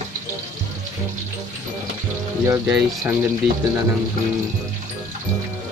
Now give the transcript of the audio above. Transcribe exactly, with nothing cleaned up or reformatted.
Yo guys, hanggang dito na lang itong.